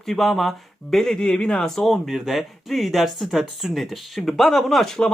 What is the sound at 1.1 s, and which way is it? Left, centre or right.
Speech, centre.